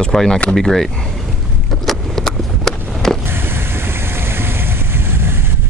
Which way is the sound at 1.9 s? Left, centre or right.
Centre.